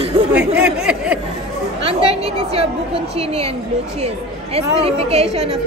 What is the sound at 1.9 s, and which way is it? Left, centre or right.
A woman's voice, centre.